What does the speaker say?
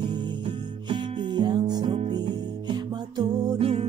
Οι άνθρωποι ματώνουν.